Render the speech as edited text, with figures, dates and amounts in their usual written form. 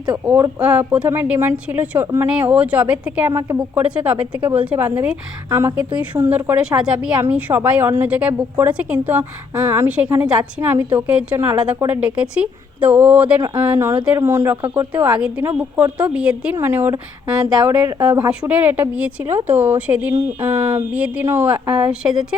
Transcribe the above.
তো ওর প্রথমে ডিমান্ড ছিল, মানে ও যবের থেকে আমাকে বুক করেছে তবের থেকে বলছে, বান্ধবী আমাকে তুই সুন্দর করে সাজাবি, আমি সবাই অন্য জায়গায় বুক করেছে কিন্তু আমি সেখানে যাচ্ছি না, আমি তোকে এর জন্য আলাদা করে ডেকেছি। তো ও ওদের ননদের মন রক্ষা করতে ও আগের দিনও বুক করতো বিয়ের দিন, মানে ওর দেওরের ভাসুরের এটা বিয়ে ছিল, তো সেদিন বিয়ের দিনও সেজেছে।